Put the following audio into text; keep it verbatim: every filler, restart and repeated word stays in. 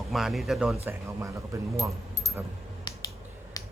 อกมานี่จะโดนแสงออกมาแล้วก็เป็นม่วงนะครับ